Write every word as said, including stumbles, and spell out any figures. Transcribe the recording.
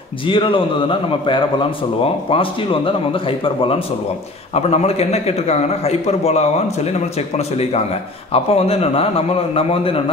ஜீரோவில் வந்ததுன்னா நம்ம பேரபோலான்னு சொல்லுவோம், பாசிட்டிவ்ல வந்தால் நம்ம வந்து ஹைப்பர்போலான்னு சொல்லுவோம். அப்போ நம்மளுக்கு என்ன கேட்டிருக்காங்கன்னா ஹைப்பர்போலாவான்னு சொல்லி நம்மளை செக் பண்ண சொல்லியிருக்காங்க. அப்போ வந்து என்னென்னா நம்ம நம்ம வந்து என்னென்னா.